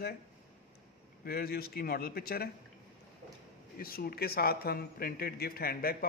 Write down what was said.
है। व्यूअर्स, ये उसकी मॉडल पिक्चर है। इस सूट के साथ हम printed gift handbag.